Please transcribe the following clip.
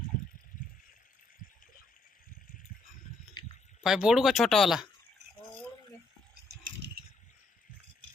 Pipe ओढू का छोटावाला? हो, ओढून घे.